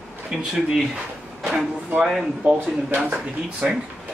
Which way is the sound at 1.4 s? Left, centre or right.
Centre.